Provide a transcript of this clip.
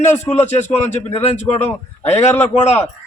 స్కూల్లో చేసుకోవాలని చెప్పి నిర్ణయించుకోవడం అయ్యగారులో కూడా.